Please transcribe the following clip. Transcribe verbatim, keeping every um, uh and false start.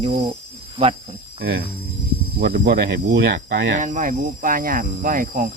อยู่วัดพุ่น เออบ่ได้บ่ได้ให้บูยากปลายาก แม่นบ่ให้บูป่ายากบ่ให้ของ